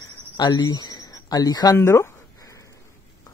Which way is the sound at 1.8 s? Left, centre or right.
Left.